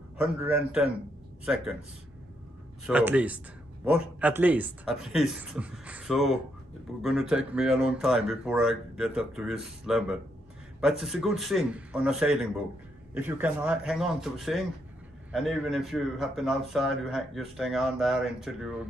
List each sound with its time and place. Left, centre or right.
0.2 s a man's voice: centre
2.9 s a man's voice: centre